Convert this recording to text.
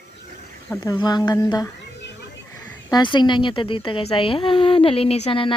O, diba? Ang ganda. Tapos tingnan nyo to dito guys. Ayan, nalinisan na.